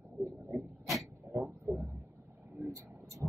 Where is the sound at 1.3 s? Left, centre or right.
Right.